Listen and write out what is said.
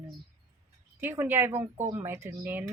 ที่คุณยายวงกลมหมายถึงเน้น